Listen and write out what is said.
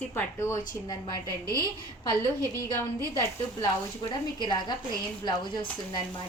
పట్టు వచ్చిందనమాట అండి. పళ్ళు హెవీగా ఉంది. That blouse కూడా మీకు ఇలాగా ప్లెయిన్ బ్లౌజ్ వస్తుందన్నమాట.